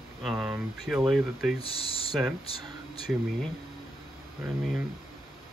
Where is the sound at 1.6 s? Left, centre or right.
Centre.